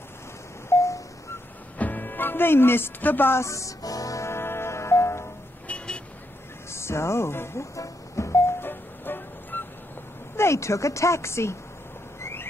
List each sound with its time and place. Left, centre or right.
0.7 s a sound: left
1.8 s music: left
3.3 s music: left
4.3 s music: left
5.7 s vehicle: centre
6.7 s music: left
8.5 s music: left
10.3 s speech: left
12.2 s a sound: left